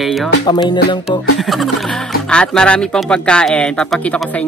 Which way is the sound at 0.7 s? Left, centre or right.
Centre.